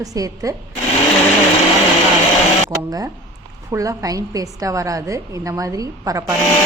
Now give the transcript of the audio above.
சேர்த்து முதல்ல ஒரு நல்லா அரைச்சிக்கோங்க. ஃபுல்லாக ஃபைன் பேஸ்ட்டாக வராது, இந்த மாதிரி பரபரன்னு.